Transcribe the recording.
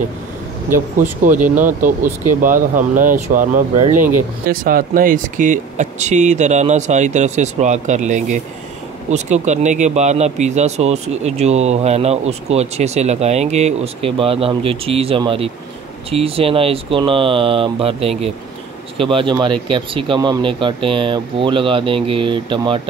जब खुश्क हो जाए ना तो उसके बाद हम ना शवारमा ब्रेड लेंगे, के साथ ना इसकी अच्छी तरह ना सारी तरफ से सुराख कर लेंगे। उसको करने के बाद ना पिज़्ज़ा सॉस जो है ना उसको अच्छे से लगाएंगे। उसके बाद हम जो चीज़ हमारी चीज़ है ना इसको ना भर देंगे। उसके बाद जो हमारे कैप्सिकम हमने काटे हैं वो लगा देंगे, टमाटर।